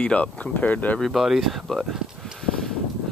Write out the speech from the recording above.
Beat up compared to everybody's, but.